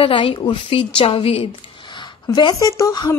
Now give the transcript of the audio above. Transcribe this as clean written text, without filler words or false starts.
आई उर्फी जावेद। वैसे तो हम।